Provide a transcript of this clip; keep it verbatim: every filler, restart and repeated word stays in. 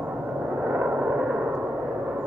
(no speech)